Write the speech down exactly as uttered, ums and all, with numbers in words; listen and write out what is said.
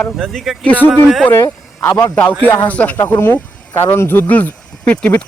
কিছুদিন পরে আবার ডাউকি আসার চেষ্টা করবো, কারণ যদি পৃথিবীত।